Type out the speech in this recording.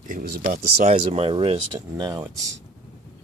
It was about the size of my wrist, and now it's